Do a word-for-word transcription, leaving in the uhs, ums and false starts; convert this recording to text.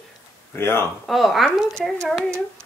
Yeah. Oh, I'm okay. How are you?